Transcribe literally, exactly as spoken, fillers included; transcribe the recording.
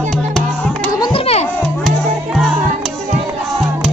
वो तो मंदिर में।